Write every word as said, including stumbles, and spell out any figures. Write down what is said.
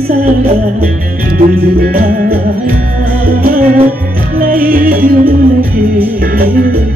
सारा दुई दिन माया लगाइदिउँ न के।